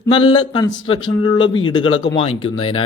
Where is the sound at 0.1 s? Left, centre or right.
Left.